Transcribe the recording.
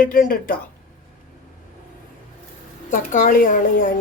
ഇട്ടിട്ടുണ്ട് കേട്ടോ. തക്കാളിയാണ് ഞാൻ.